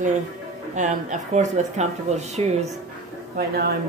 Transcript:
Of course, with comfortable shoes. Right now I'm